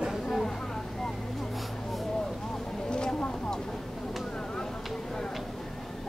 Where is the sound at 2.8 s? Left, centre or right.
Left.